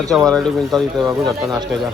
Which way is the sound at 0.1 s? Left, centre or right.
Centre.